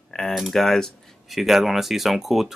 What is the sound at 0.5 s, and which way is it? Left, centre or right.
Speech, centre.